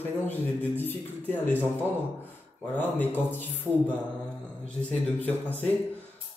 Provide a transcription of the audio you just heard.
Prénoms, j'ai des difficultés à les entendre. Voilà, mais quand il faut, ben, j'essaye de me surpasser.